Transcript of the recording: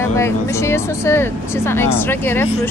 می‌شه یه سس چیزم extra گرفت.